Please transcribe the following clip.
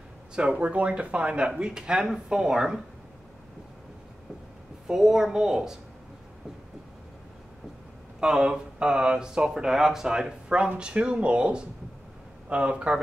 So we're going to find that we can form 4 moles of sulfur dioxide from 2 moles of carbon.